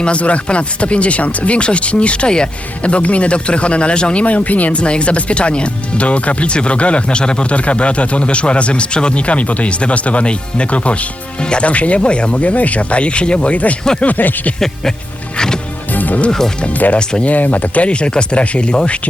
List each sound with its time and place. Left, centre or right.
0.0 s speech: left
2.8 s speech: left
4.2 s speech: left
4.7 s speech: left
7.5 s speech: left
11.3 s speech: left
11.6 s speech: left
12.4 s speech: left
13.5 s speech: left
14.0 s speech: left
15.9 s music: left
17.0 s speech: left
17.2 s speech: left
17.8 s speech: left